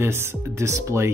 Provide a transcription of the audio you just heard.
This display